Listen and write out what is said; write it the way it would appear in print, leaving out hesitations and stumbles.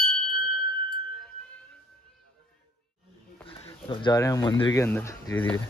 तो जा रहे हैं मंदिर के अंदर धीरे धीरे।